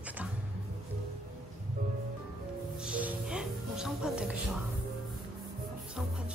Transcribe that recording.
예쁘다. 상판 되게 좋아. 상판.